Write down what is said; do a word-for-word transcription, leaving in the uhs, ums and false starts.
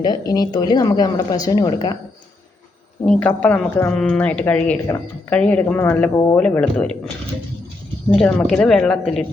ഇനി തൊലി നമുക്ക് നമ്മുടെ പശുവിന് കൊടുക്കാം. ഇനി കപ്പ നമുക്ക് നന്നായിട്ട് കഴുകിയെടുക്കണം. കഴുകിയെടുക്കുമ്പോൾ നല്ലപോലെ വെളുത്ത് വരും. എന്നിട്ട് നമുക്കിത് വെള്ളത്തിലിട്ട്.